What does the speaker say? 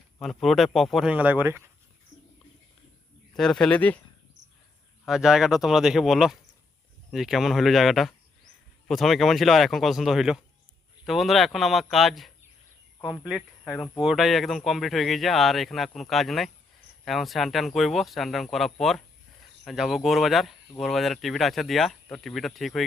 মানে পুরোটাই পপট হয়ে গেল একবারে। তো এটা ফেলে দিই। আর জায়গাটা তোমরা দেখে বলো যে কেমন হলো জায়গাটা, প্রথমে কেমন ছিল আর এখন কত সুন্দর হইলো। তো বন্ধুরা এখন আমার কাজ কমপ্লিট, একদম পুরোটাই একদম কমপ্লিট হয়ে গেছে। আর এখানে আর কোনো কাজ নাই। এখন স্নান টান করবো, স্নান টান করার পর যাবো গোরবাজার। গোরবাজারে টিভিটা আছে দিয়া, তো টিভিটা ঠিক হয়ে।